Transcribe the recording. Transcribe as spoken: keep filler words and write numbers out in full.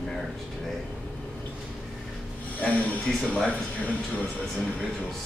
Marriage today. And in Matisse, life is given to us as individuals.